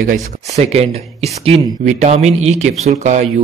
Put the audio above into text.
इसका। Second, skin. Vitamin E capsule का use.